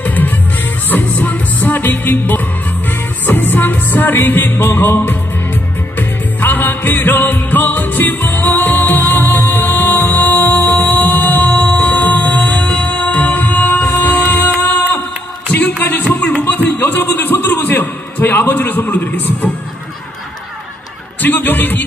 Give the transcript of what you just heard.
세상살이기 뭐, 세상살이기 뭐, 다 그런 거지 뭐. 지금까지 선물 못 받은 여자분들 손 들어보세요. 저희 아버지를 선물로 드리겠습니다. 지금 여기 이